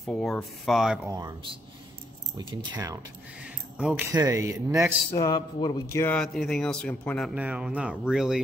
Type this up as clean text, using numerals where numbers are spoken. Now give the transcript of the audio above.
4, 5 arms. We can count. Okay, next up, what do we got? Anything else we can point out now? Not really.